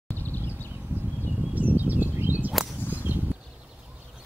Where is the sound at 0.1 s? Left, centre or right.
Left.